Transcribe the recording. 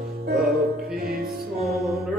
of peace on